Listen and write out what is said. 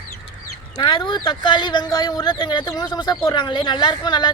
நான் எதுவும் தக்காளி, வெங்காயம், உருளைக்கிழங்கு எல்லாத்தையும் முழுசு முழுசாக போடுறாங்களே, நல்லா இருக்குமா நல்லா.